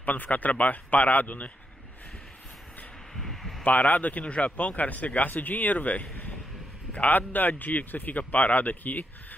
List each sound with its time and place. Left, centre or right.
0.0 s speech: left
3.2 s a sound: centre
3.6 s speech: left